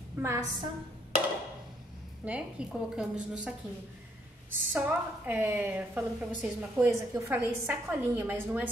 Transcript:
Massa, né, que colocamos no saquinho. Só falando pra vocês uma coisa, que eu falei sacolinha, mas não é.